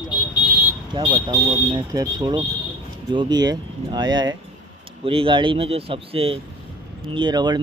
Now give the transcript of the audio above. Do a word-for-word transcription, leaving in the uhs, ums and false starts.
क्या बताऊँ अब मैं, खैर छोड़ो जो भी है आया है। पूरी गाड़ी में जो सबसे ये रबड़।